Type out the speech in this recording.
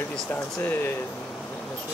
Distanze nessuno.